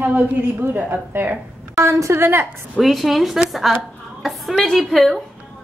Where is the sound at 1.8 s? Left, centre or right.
Right.